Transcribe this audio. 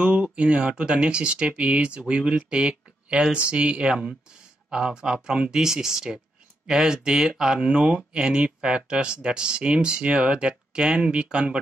To the next step is we will take LCM from this step, as there are no any factors that seems here that can be converted.